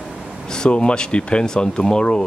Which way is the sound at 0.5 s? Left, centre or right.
Centre.